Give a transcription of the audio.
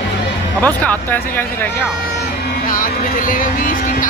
अब उसका हाथ तो ऐसे कैसे रह गया? हाथ में चलेगा भी इसकी।